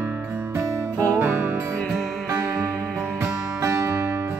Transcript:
Forget.